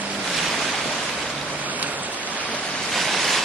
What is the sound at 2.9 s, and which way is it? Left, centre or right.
Waves, centre.